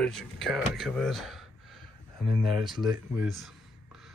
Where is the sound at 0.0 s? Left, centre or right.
Centre.